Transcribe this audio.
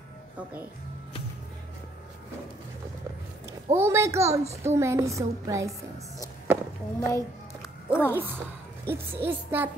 Okay. Oh my God, too many surprises. Oh my God. It's not.